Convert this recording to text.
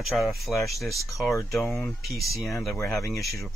Try to flash this Cardone PCM that we're having issues with.